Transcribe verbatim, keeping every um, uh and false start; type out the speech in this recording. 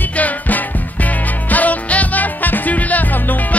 Girl, I don't ever have to love nobody.